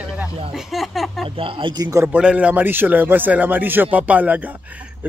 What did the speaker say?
Claro. Acá hay que incorporar el amarillo, lo que pasa es el amarillo es papal acá.